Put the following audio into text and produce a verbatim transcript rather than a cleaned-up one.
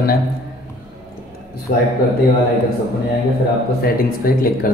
है। स्वाइप करते ही वाला आइकन ओपन हो जाएंगे, फिर आपको सेटिंग्स पे क्लिक करना।